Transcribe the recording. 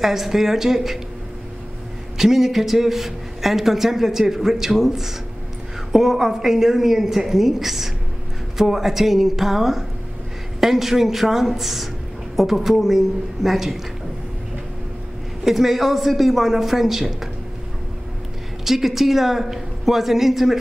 As theurgic, communicative, and contemplative rituals, or of anomian techniques for attaining power, entering trance, or performing magic. It may also be one of friendship. Gikatilla was an intimate